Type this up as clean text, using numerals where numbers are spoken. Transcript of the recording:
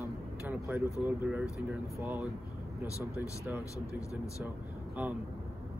Kind of played with a little bit of everything during the fall, and some things stuck, some things didn't. So.